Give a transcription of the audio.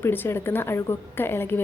പിടിച്ചെടുക്കുന്ന അഴുക്കൊക്കെ ഇളകി.